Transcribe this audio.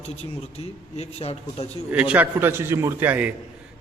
तुझी मूर्ती 108 फुटाची. 108 फुटाची जी मूर्ती आहे.